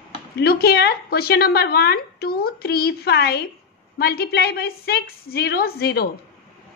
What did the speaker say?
Look here, question number 1, 2, 3, 5 multiply by 6, 0, 0.